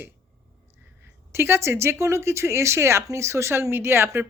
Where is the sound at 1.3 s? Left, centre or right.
Right.